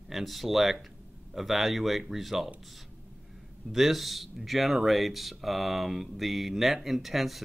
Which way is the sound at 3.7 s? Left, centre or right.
Centre.